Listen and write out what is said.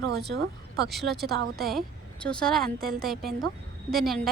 రోజు పక్షులు వచ్చి తాగుతాయి. చూసారా ఎంత హెల్త్ అయిపోయిందో. దీని నిండా.